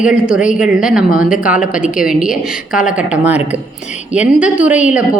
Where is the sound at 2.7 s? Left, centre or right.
Centre.